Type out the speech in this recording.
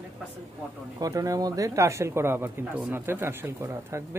কটনের মধ্যে টার্সেল করা, আবার কিন্তু ওনাতে টার্সেল করা থাকবে।